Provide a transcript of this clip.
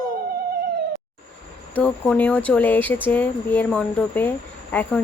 তো কনেও চলে এসেছে বিয়ের মণ্ডপে। এখন।